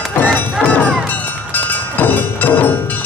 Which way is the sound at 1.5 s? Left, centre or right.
Left.